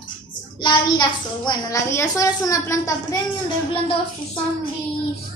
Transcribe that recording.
La Virasol. Bueno, la Virasol es una planta premium del Planta vs Zombies.